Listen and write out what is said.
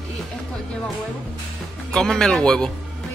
Y esto lleva huevo. Cómeme el huevo.